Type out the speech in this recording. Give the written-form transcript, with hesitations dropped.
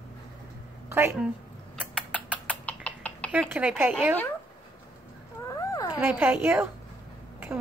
Clayton. Here, can I pet you? Can I pet you? Come